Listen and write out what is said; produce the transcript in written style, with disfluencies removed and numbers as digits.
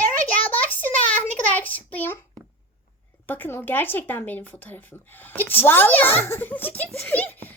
Gel bak şuna. Ne kadar yakışıklıyım. Bakın, o gerçekten benim fotoğrafım. Git. Vallahi. Çekil çekil.